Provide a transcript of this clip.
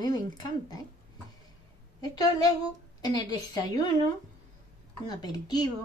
A mí me encanta, ¿eh? Esto luego en el desayuno, un aperitivo.